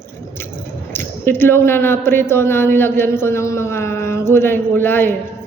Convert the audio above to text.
Itlog na naprito na nilagyan ko ng mga gulay-gulay.